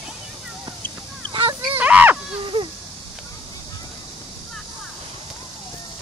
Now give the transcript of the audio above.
老师。